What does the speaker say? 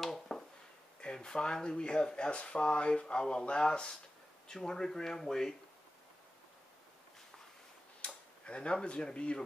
And finally we have S5, our last 200 gram weight. And the number's going to be even